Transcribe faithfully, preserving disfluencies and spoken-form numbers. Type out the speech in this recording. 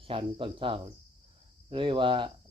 ฉันตอนเช้า เลยว่า